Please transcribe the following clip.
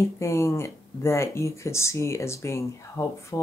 Anything that you could see as being helpful.